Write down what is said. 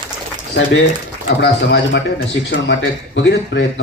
સાહેબે આપણા સમાજ માટે અને શિક્ષણ માટે ભગીરથ પ્રયત્નો.